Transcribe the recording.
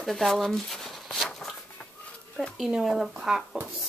The vellum. But you know I love clouds.